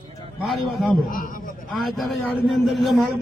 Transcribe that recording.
મારી વાત સાંભળો. આ અત્યારે યાર્ડની અંદર જે માલ.